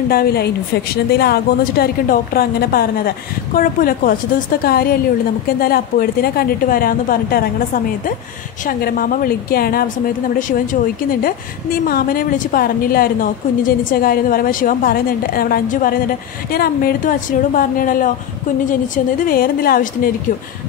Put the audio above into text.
ഉണ്ടാവില്ല, ഇൻഫെക്ഷൻ എന്തെങ്കിലും ആകുമെന്ന് വെച്ചിട്ടായിരിക്കും ഡോക്ടർ അങ്ങനെ പറഞ്ഞത്. കുഴപ്പമില്ല, കുറച്ച് ദിവസത്തെ കാര്യമല്ലേ ഉള്ളൂ, നമുക്ക് എന്തായാലും അപ്പുവേടത്തിനെ കണ്ടിട്ട് വരാമെന്ന് പറഞ്ഞിട്ട് ഇറങ്ങുന്ന സമയത്ത് ശങ്കരമാമ വിളിക്കുകയാണ്. ആ സമയത്ത് നമ്മുടെ ശിവൻ ചോദിക്കുന്നുണ്ട്, നീ മാമനെ വിളിച്ച് പറഞ്ഞില്ലായിരുന്നോ കുഞ്ഞ് ജനിച്ച കാര്യം എന്ന് പറയുമ്പോൾ ശിവൻ പറയുന്നുണ്ട്, നമ്മുടെ അഞ്ജു പറയുന്നുണ്ട്, ഞാൻ അമ്മയടുത്തും അച്ഛനോടും പറഞ്ഞാണല്ലോ കുഞ്ഞ് ജനിച്ചെന്ന്, ഇത് വേറെ എന്തെങ്കിലും ആവശ്യത്തിനായിരിക്കും.